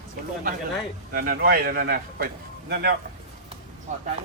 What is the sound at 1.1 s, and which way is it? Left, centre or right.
Speech, right.